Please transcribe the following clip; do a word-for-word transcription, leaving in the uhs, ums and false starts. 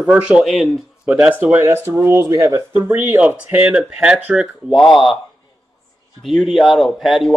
Controversial end, but that's the way. That's the rules. We have a three of ten Patrick Roy Beauty Auto, Patty.